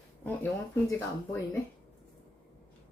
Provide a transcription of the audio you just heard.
영어 풍지가 안 보이네.